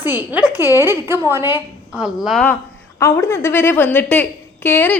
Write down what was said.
ഇങ്ങോട്ട് കേറിയിരിക്കും മോനെ. അല്ലാ, അവിടുന്ന് ഇതുവരെ വന്നിട്ട് കേറി.